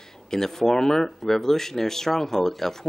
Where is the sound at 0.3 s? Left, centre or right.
Centre.